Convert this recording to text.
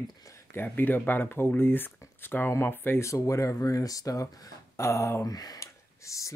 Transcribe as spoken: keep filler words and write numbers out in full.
Got beat up by the police, scar on my face or whatever and stuff. Um,